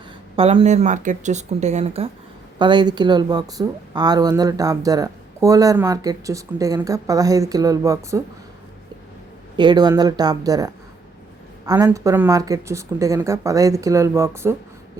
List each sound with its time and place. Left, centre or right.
0.3 s a woman's voice: right
9.6 s a woman's voice: centre